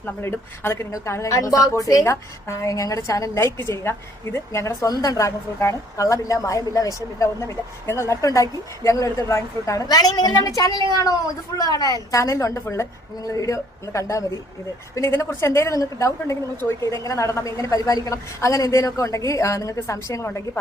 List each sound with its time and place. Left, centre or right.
0.0 s a woman's voice: left
20.2 s a woman's voice: left